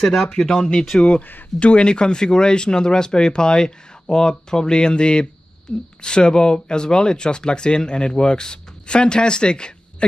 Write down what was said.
Set up. You don't need to do any configuration on the Raspberry Pi or probably in the Cerbo as well. It just plugs in and it works. Fantastic.